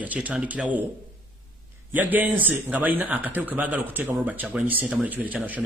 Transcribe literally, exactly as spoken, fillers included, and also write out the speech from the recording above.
Yakyetandikirawo, yagenze nga balina akatego ke baagala okuteeka mu Robert Kyagulanyi Ssentamu n'ekibiina kya National.